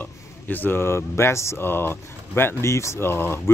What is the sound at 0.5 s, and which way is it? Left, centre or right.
Speech, left.